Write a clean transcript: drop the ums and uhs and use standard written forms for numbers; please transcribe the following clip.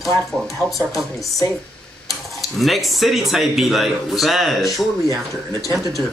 Platform helps our company save. Next city type be like fast. Shortly after and attempted to.